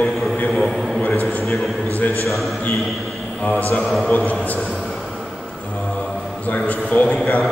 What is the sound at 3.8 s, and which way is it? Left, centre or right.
Speech, centre.